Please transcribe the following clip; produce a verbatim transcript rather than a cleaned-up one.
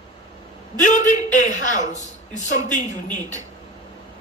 Building a house is something you need.